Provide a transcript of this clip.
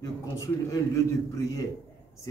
De construire un lieu de prière.